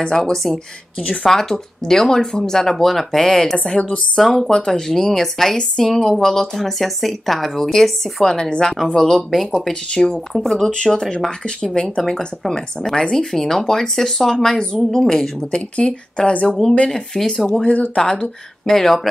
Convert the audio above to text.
Algo assim que de fato deu uma uniformizada boa na pele, essa redução quanto às linhas, aí sim o valor torna-se aceitável. E se for analisar, é um valor bem competitivo com produtos de outras marcas que vêm também com essa promessa, né? Mas enfim, não pode ser só mais um do mesmo, tem que trazer algum benefício, algum resultado melhor.